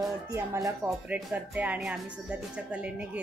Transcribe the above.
ती आम्हाला कॉपरेट करते आणि आम्हीसुद्धा तिच्या कलेने घेतो.